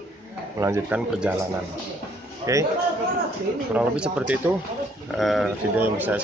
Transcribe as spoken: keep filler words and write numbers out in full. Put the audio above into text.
melanjutkan perjalanan. Oke, kurang lebih seperti itu uh, video yang bisa.